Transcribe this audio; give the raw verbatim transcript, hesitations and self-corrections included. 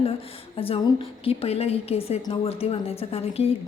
जाऊन की पहिला ही केस आहेत ना वरती बांधायचं, कारण की.